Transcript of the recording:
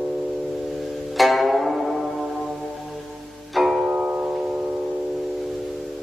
(no speech)